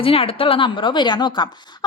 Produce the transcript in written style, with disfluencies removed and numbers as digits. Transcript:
അടുത്തുള്ള നമ്പറോ വരാൻ നോക്കാം.